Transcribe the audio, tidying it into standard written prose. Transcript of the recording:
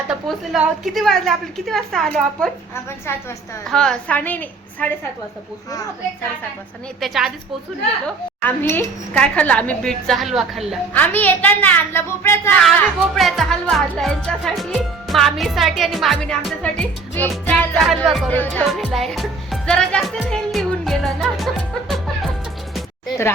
आता पोहोचलेलो आहोत. किती वाजले आपले? किती वाजता आलो आपण? आपण 7 वाजता. हा, साडे नाही, 7:30 वाजता पोहोचलो ना आपण. 7:30 वाजता नाही, त्याच्या आधीच पोहोचून गेलो. आम्ही काय खाल्लं? आम्ही बीटचा हलवा खाल्ला. आम्ही येताना आणला भोपळ्याचा. हा, आम्ही भोपळ्याचा हलवा आणला यांच्यासाठी, मामीसाठी, आणि मामीने आमच्यासाठी बीटचा हलवा करून ठेवलेला आहे. जरा जास्तच हेल्दी होऊन गेलं ना. तर.